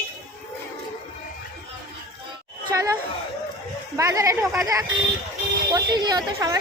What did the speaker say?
চলো বাজারে ঢোকা যাক। প্রতিনিয়ত সবার।